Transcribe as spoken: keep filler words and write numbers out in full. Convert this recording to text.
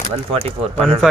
One forty four. One.